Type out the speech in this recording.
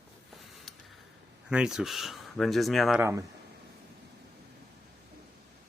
No i cóż, będzie zmiana ramy.